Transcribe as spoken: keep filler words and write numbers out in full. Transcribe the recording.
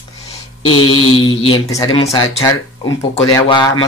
Y, y empezaremos a echar un poco de agua más.